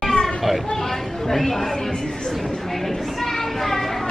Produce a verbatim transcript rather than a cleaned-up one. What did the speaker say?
All right.